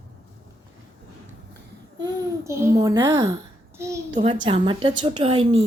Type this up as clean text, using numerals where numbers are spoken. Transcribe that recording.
মনা, তোমার জামাটা ছোট হয়নি।